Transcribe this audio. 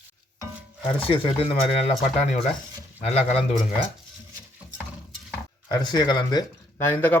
அரிசியை சேர்த்து இந்த மாதிரி நல்லா பட்டாணியோட நல்லா கலந்து விடுங்க. அரிசியை கலந்து நான் இந்த கப்.